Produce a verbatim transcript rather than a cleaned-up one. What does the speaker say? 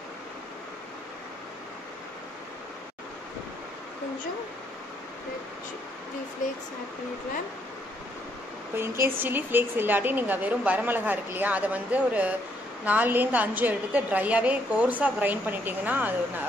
கொஞ்சம் red chilli flakes add பண்ணிடுறேன். இப்போ in case chilli flakes இல்லாட்டி நீங்கள் வெறும் வரமிளகா இருக்கு இல்லையா, அதை வந்து ஒரு நாலுலேருந்து அஞ்சு எடுத்து ட்ரையாகவே கோர்ஸாக கிரைண்ட் பண்ணிட்டீங்கன்னா அது.